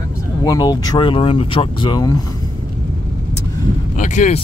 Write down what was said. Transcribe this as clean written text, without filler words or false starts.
One old trailer in the truck zone. Okay,